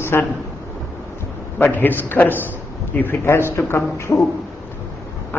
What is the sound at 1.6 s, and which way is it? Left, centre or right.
A man's voice, left.